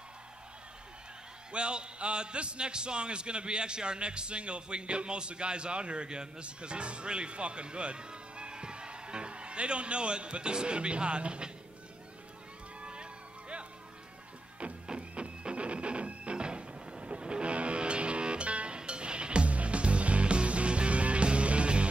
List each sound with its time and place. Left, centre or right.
1.5 s a man's voice: right
12.8 s music: right